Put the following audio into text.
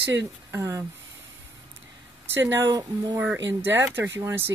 To know more in depth, or if you want to see